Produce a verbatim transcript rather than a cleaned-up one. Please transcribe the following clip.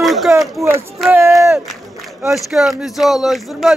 No campo a sofrer, as camisolas vermelhas.